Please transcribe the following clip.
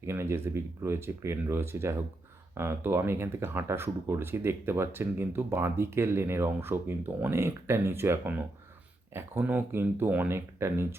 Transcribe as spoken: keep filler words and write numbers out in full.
এখানে জেসিবি রয়েছে, ক্রেন রয়েছে, যাই হোক। তো আমি এখান থেকে হাঁটা শুরু করেছি। দেখতে পাচ্ছেন কিন্তু বাঁদিকের লেনের অংশ কিন্তু অনেকটা নিচু এখনও, এখনও কিন্তু অনেকটা নিচু।